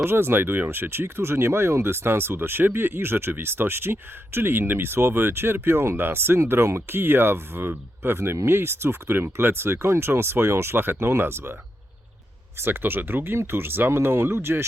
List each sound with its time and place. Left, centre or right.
0.0 s speech: right
12.5 s speech: right